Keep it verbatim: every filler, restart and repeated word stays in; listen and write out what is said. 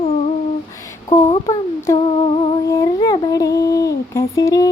కోపంతో ఎర్రబడే కసిరే.